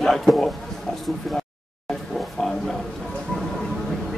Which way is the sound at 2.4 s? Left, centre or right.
Centre.